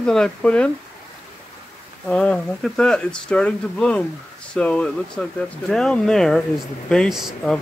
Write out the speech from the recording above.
That I put in. Look at that, it's starting to bloom. So it looks like that's gonna down there is the base of